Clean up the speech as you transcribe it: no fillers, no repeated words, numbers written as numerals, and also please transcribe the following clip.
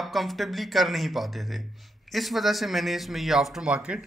आप कंफर्टेबली कर नहीं पाते थे। इस वजह से मैंने इसमें ये आफ्टर मार्केट।